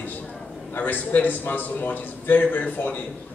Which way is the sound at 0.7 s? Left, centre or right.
Left.